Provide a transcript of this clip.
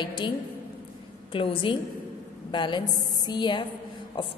Writing closing balance CF of.